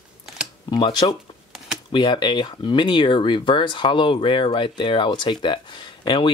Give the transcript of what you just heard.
Machoke. We have a Minior reverse holo rare right there. I will take that. And we